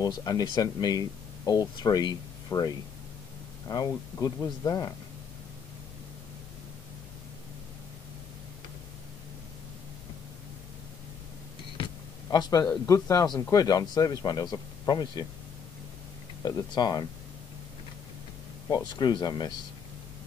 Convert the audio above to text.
And they sent me all three free. How good was that? I spent a good £1,000 on service manuals, I promise you, at the time. What screws I missed?